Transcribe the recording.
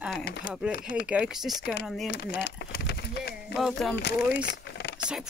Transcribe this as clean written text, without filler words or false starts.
Out in public. Here you go, because this is going on the internet. Yeah. Well done, boys. So